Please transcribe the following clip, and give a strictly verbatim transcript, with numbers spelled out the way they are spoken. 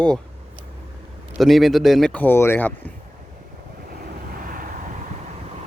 ตัวนี้เป็นตัวเดินแมคโครเลยครับ